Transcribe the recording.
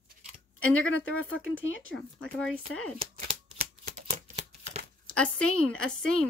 And they're going to throw a fucking tantrum, like I've already said. A scene, a scene.